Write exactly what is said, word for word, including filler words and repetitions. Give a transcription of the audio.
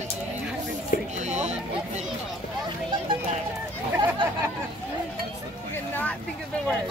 I cannot think of the word.